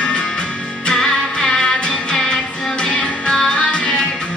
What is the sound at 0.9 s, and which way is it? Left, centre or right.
Music, centre.